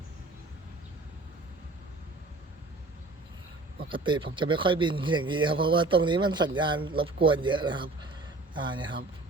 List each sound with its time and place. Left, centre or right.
3.8 s speech: centre